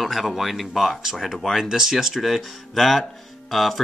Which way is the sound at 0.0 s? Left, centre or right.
Centre.